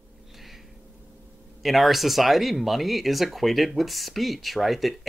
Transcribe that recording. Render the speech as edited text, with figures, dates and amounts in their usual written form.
In our society, money is equated with speech, right? That